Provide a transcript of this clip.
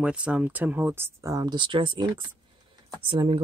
With some Tim Holtz Distress inks. So let me go.